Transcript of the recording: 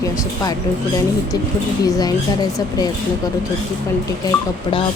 असं पाठून पुढे आणि इथे थोडी डिझाईन करायचा प्रयत्न करत होती, पण ते काही कपडा.